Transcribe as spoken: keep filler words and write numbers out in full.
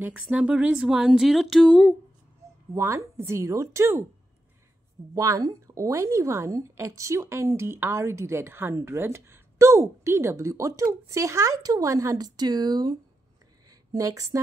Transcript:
Next number is one zero two. one zero two. one O N E one H U N D R E D red hundred two T W O two. Say hi to one hundred two. Next number.